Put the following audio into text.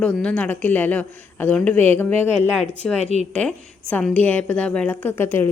ഒന്നും നടക്കില്ലല്ലോ. അതുകൊണ്ട് വേഗം വേഗം എല്ലാം അടിച്ചു വാരിയിട്ട് സന്ധ്യയായപ്പോൾ ഇതാ വിളക്കൊക്കെ.